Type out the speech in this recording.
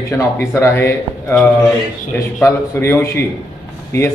Election officer आहे Yashpal Suryavanshi, PS.